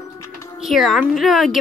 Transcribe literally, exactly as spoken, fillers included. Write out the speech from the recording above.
Here, I'm gonna give.